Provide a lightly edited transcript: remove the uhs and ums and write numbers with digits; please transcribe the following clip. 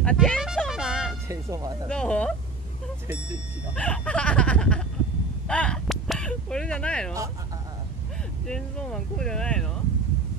あ、チェーンソーマン。チェーンソーマン。どう？全然違う。これじゃないの？チェーンソーマンこうじゃないの？